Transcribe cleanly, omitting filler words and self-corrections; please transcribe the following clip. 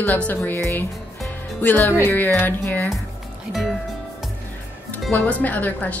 Love some Riri. We love Riri around here. I do. What was my other question?